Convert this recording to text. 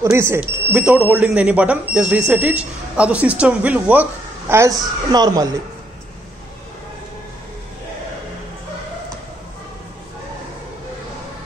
Reset without holding any button, just reset it. Now the system will work as normally.